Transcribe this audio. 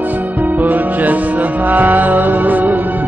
Purchase a house.